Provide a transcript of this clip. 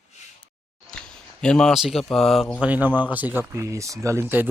Yan mga kasikap, kung kanina mga kasikap is galing tayo.